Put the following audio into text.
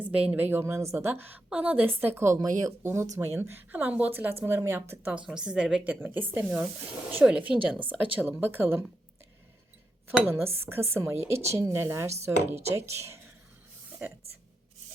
Beğeni ve yorumlarınızla da bana destek olmayı unutmayın. Hemen bu hatırlatmalarımı yaptıktan sonra sizleri bekletmek istemiyorum. Şöyle fincanınızı açalım bakalım. Falınız Kasım ayı için neler söyleyecek? Evet.